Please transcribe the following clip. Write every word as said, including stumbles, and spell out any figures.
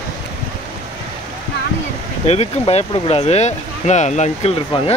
எதுக்கும் பயப்படக்கூடாது. என்ன அந்த அங்கிள் இருப்பாங்க.